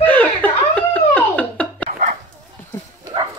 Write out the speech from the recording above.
Oh!